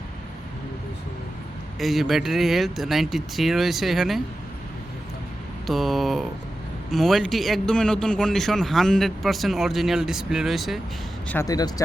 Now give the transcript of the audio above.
এই যে battery health 93 রয়েছে এখানে। তো মোবাইলটি একদমই নতুন condition, 100% original display রয়েছে, সাথে এটার।